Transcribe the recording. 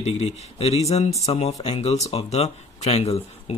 Degree. Reason sum of angles of the triangle.